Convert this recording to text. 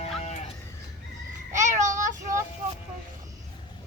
এই রস রস রস।